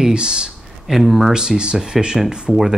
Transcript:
Grace and mercy sufficient for the